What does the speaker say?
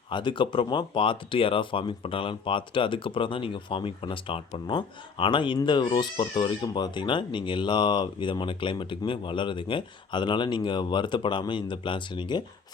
அதுக்கப்புறமா பார்த்துட்டு யாராவது ஃபார்மிங் பண்ணுறாங்களான்னு பார்த்துட்டு அதுக்கப்புறம் தான் நீங்கள் ஃபார்மிங் பண்ண ஸ்டார்ட் பண்ணணும். ஆனால் இந்த ரோஸ் பொறுத்த வரைக்கும் பார்த்தீங்கன்னா நீங்கள் எல்லா விதமான கிளைமேட்டுக்குமே வளருதுங்க. அதனால் நீங்கள் வருத்தப்படாமல் இந்த பிளான்ஸை நீங்கள்